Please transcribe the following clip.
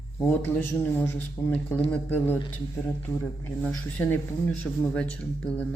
От лежу, не можу вспомнити, коли ми пили від температури, блін, а щось я не пам'ятаю, щоб ми вечором пили.